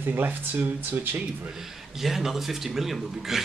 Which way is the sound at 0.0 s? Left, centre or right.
Right.